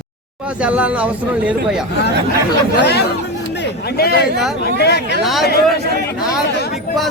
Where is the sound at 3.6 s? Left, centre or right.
Left.